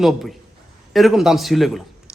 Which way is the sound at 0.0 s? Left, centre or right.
Centre.